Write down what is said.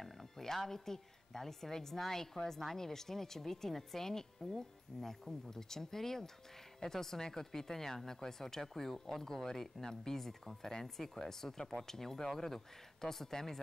Vremenom pojaviti, da li se već zna i koja znanja i veštine će biti na ceni u nekom budućem periodu? E, to su neka od pitanja na koje se očekuju odgovori na Bizit konferenciji koja sutra počinje u Beogradu. To su teme za